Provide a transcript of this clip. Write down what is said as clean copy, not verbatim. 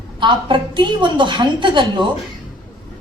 ಆ ಪ್ರತಿ ಒಂದು ಹಂತದಲ್ಲೂ.